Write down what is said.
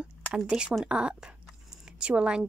and this one up to align.